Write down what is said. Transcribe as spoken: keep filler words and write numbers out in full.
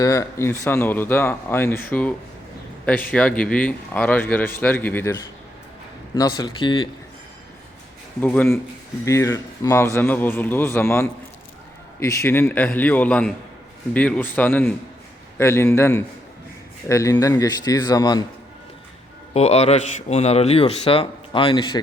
İnsanoğlu da aynı şu eşya gibi, araç gereçler gibidir. Nasıl ki bugün bir malzeme bozulduğu zaman işinin ehli olan bir ustanın elinden elinden geçtiği zaman o araç onarılıyorsa aynı şekilde.